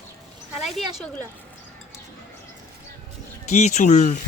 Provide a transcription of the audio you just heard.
ফালাই দিয়ে আসো ওগুলা। কি চুল?